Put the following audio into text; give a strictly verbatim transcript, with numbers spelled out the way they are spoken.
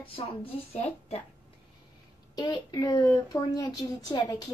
cent dix-sept. Et le Pony Agility avec les